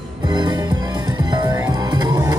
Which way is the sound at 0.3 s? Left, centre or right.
Centre.